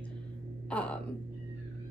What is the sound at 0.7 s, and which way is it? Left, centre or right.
Speech, centre.